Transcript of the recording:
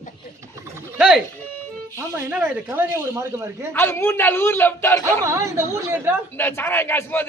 டேய், ஆமா, என்னடா இது கலரே ஒரு மார்க்கமா இருக்கு? அது 3-4 ஊர்ல அப்படித்தான் இருக்கும். ஆமா, இந்த ஊர்ல என்றால் இந்த சாராயம் காசு போது.